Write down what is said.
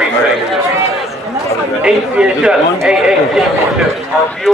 ACHS AA Championship are fueled.